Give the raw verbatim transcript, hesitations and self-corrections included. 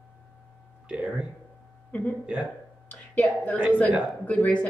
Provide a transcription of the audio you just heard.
Dairy. Mm-hmm. Yeah. Yeah, there was also good research.